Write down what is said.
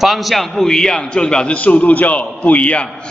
方向不一样，就表示速度就不一样。